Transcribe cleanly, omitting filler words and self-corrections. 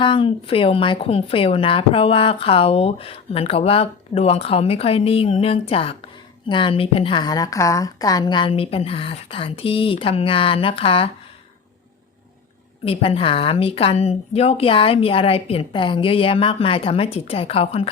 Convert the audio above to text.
ข้าง fail ไหมคง fail นะ เพราะว่าเขาเหมือนกับว่าดวงเขาไม่ค่อยนิ่ง เนื่องจากงานมีปัญหานะคะ การงานมีปัญหาสถานที่ทำงานนะคะ มีปัญหามีการโยกย้ายมีอะไรเปลี่ยนแปลงเยอะแยะมากมายทำให้จิตใจเขาค่อน